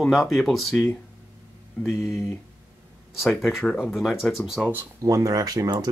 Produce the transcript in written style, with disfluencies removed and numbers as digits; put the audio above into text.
Will not be able to see the sight picture of the night sights themselves when they're actually mounted.